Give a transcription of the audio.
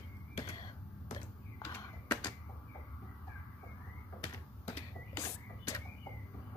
B A S T.